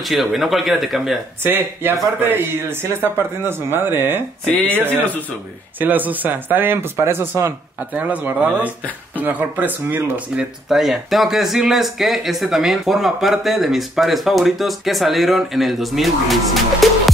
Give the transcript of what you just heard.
Chido, güey. No cualquiera te cambia. Sí, y aparte, y sí le está partiendo a su madre, ¿eh? Sí, yo sí los uso, güey. Sí los usa. Está bien, pues para eso son. A tenerlos guardados, pues mejor presumirlos y de tu talla. Tengo que decirles que este también forma parte de mis pares favoritos que salieron en el 2019.